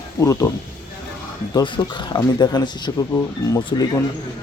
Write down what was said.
পুরাতন। দর্শক, আমি দেখানোর চেষ্টা করব মুসল্লিগণ।